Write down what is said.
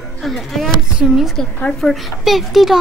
Okay, I got Zumiez gift card for $50.